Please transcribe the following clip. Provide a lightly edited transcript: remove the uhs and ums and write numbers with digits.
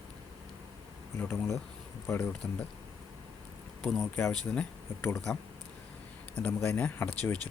അതിലോട്ട് നമ്മൾ ഉപ്പ് ആഡ് കൊടുത്തിട്ടുണ്ട്. ഉപ്പ് നോക്കി ആവശ്യത്തിന് ഇട്ട് കൊടുക്കാം. എന്നിട്ട് നമുക്കതിനെ അടച്ച് വെച്ചിട്ട്.